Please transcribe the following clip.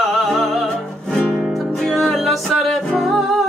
También las arepas.